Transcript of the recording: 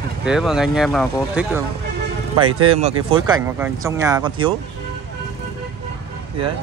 Thế mà anh em nào có thích bày thêm vào cái phối cảnh hoặc là trong nhà còn thiếu thì đấy.